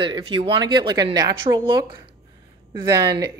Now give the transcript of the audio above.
If you want to get like a natural look, then